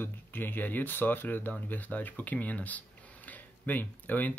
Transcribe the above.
De Engenharia de Software da Universidade PUC Minas. Bem, eu